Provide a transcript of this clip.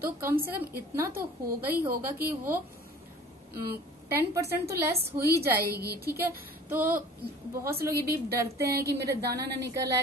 तो कम से कम इतना तो होगा ही होगा कि वो 10% तो लेस हो ही जाएगी, ठीक है। तो बहुत से लोग ये भी डरते हैं कि मेरे दाना ना निकल आए।